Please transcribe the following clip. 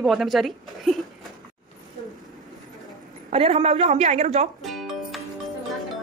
बहुत है बेचारी। अरे यार हम भी आएंगे, रुक जाओ।